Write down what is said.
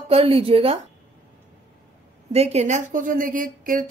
कर लीजिएगा। देखिए नेक्स्ट क्वेश्चन देखिए,